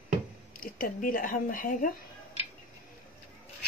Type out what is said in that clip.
التتبيله اهم حاجة.